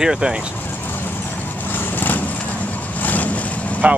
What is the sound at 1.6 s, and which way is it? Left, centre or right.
Vehicle, left.